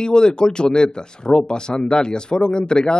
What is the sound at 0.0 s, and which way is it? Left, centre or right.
Speech, left.